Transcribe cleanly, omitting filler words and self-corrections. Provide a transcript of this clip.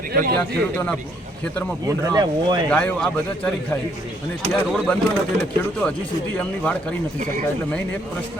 તો ત્યાં ખેડૂતોના ખેતરમાં ભૂંડરા, ગાયો આ બધા ચરી ખાય અને ત્યાં રોડ બનતો નથી, એટલે ખેડૂતો હજી સુધી એમની વાડ કરી નથી શકતા. એટલે મેઇન એક પ્રશ્ન.